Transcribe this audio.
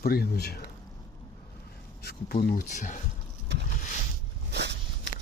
Пригнуть, скупануться.